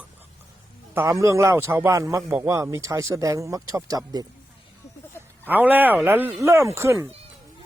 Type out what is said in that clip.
ตามเรื่องเล่าชาวบ้านมักบอกว่ามีชายเสื้อแดงมักชอบจับเด็ก เอาแล้วและเริ่มขึ้น